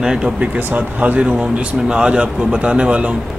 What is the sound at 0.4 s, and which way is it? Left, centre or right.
Speech, right.